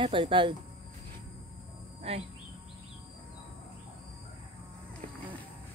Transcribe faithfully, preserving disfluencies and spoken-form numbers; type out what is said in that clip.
Từ từ. Đây.